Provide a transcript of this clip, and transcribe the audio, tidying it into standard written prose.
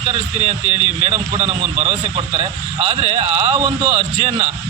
ಪರಿಷ್ಕರಿಸ್ತೀನಿ ಅಂತ ಹೇಳಿ ಮೇಡಮ್ ಕೂಡ ನಮಗೊಂದು ಭರವಸೆ ಕೊಡ್ತಾರೆ. ಆದರೆ ಆ ಒಂದು ಅರ್ಜಿಯನ್ನು